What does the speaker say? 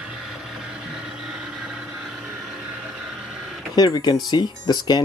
Here we can see the scan